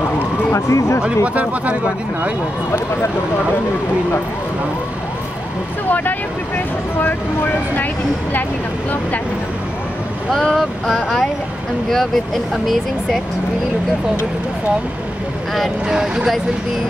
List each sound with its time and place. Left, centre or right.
0.6 s speech: left
1.0 s speech: right
5.9 s speech: left
10.3 s speech: centre